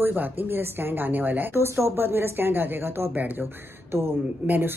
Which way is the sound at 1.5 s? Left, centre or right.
Right.